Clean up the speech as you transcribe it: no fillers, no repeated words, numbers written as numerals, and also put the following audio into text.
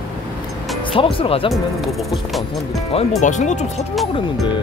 스타벅스로 가자. 그러면은 뭐 먹고 싶지 않다는데. 아니, 뭐 맛있는 거 좀 사주려고 그랬는데.